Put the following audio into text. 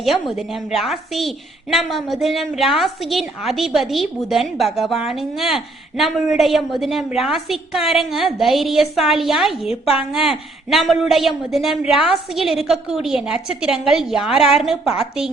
மிதுனம் ராசி. நம்ம மிதுனம் ராசியின் அதிபதி புதன் பகவானுங்க. நம்மளுடைய மிதுனம் ராசிக்காரங்க தைரியசாலியா இருப்பாங்க. நம்மளுடைய மிதுனம் ராசியில் இருக்கக்கூடிய நட்சத்திரங்கள் யாராருன்னு பார்த்தீங்க.